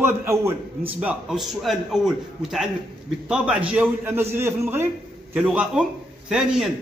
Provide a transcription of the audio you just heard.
الأول بالنسبة أو السؤال الأول متعلق بالطابع الجهوي الأمازيغية في المغرب كلغة أم. ثانيا.